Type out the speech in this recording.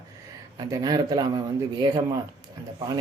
அந்த நேரத்தில் அவன் வந்து வேகமாக அந்த பானை.